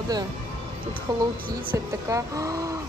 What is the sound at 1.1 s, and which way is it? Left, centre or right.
Speech, centre.